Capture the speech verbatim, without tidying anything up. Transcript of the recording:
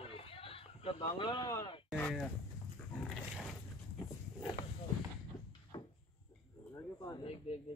देख देख।